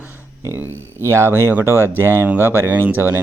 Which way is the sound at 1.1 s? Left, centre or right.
Right.